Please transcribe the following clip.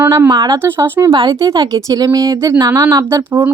কেননা মারা তো সবসময় বাড়িতেই থাকে, ছেলে মেয়েদের নানান আবদার পূরণ।